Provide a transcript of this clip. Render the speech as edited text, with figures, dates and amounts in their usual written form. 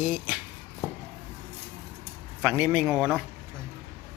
ฝั่งนี้ไม่งอเนาะ ใช่